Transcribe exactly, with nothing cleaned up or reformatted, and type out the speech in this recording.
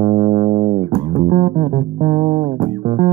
(no speech)